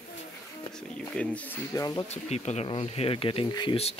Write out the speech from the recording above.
So you can see there are lots of people around here getting few.